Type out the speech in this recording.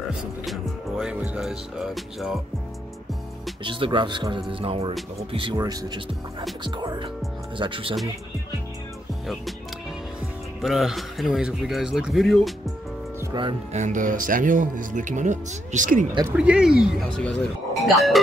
I flipped the camera. Well, anyways, guys, peace out. It's just the graphics card that does not work. The whole PC works, it's just the graphics card. Is that true, Samuel? Yep. But anyways, hopefully you guys like the video, subscribe, and Samuel is licking my nuts. Just kidding. That's pretty gay. I'll see you guys later. Go.